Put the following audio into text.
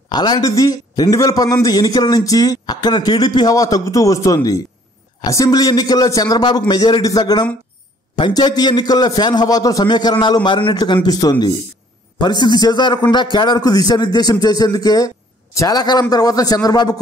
అలాంటిది 2019 ఎన్నికల నుంచి అక్కడ టీడీపీ హవా తగ్గుతూ వస్తోంది. అసెంబ్లీ ఎన్నికల్లో చంద్రబాబుకు మెజారిటీ తగ్గడం, పంచాయతీ ఎన్నికల్లో ఫ్యాన్ హవాతో సమీకరణాలు మారినట్లు కనిపిస్తోంది. పరిస్థితి చేజారకుండా కేడర్కు దిశానిర్దేశం చేసేందుకే చాలా కాలం తర్వాత చంద్రబాబు.